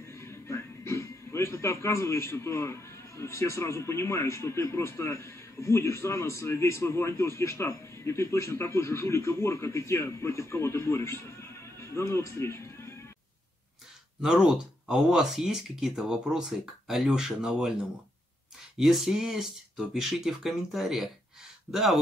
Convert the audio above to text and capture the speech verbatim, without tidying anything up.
Но если ты отказываешься, то все сразу понимают, что ты просто водишь за нос весь свой волонтерский штаб, и ты точно такой же жулик и вор, как и те, против кого ты борешься. До новых встреч! Народ, а у вас есть какие-то вопросы к Алёше Навальному? Если есть, то пишите в комментариях. Да, вы